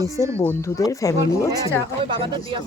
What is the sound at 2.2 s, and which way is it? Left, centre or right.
Speech, right.